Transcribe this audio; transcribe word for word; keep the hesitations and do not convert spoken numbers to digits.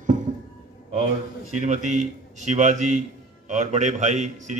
और श्रीमती शिवाजी और बड़े भाई श्री।